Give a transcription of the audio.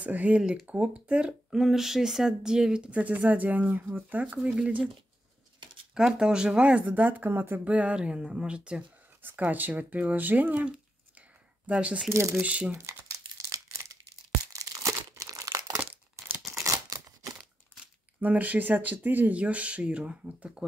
Геликоптер номер 69. Кстати, сзади они вот так выглядят. Карта оживает с додатком АТБ Арена. Можете скачивать приложение. Дальше следующий. Номер 64 Йоширо. Вот такой.